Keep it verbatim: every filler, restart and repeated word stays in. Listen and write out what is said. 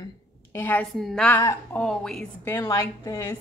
It has not always been like this.